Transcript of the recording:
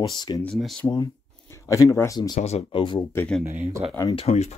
Skins in this one. I think the rest of themselves have overall bigger names. I mean, Tony's